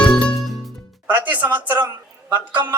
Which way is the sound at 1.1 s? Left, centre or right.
Centre.